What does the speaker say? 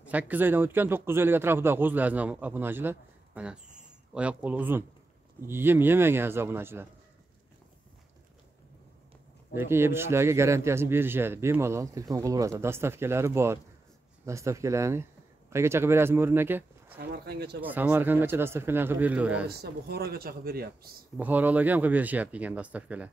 8 oydan o'tgan, 9 oylik atrofida qo'zilar, aziz obunachilar. Mana oyoq qo'li uzun. Yem yemagan, aziz obunachilar. Lekin yeb ichishlarga garantiyasini berishadi. Bemalol telefon qilaverasiz. Доставка lari bor. Доставка larni qayergacha qilib berasiz, Mo'rin aka? Samarqandgacha bor. Samarqandgacha доставка larni qilib berilaveradi. Olishsa, Buxorogacha qilib beryapmiz. Buxorolarga ham qilib berishyapti ekan доставка lar.